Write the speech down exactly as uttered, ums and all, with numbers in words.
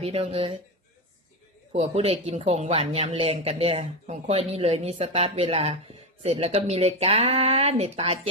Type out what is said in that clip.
พี่น้องเอ้ย ผัวผู้ใดกินของหวานยามแรงกันเนี่ยของค่อยนี่เลยนี่สตาร์ทเวลา เสร็จแล้วก็มีรายการในตาแ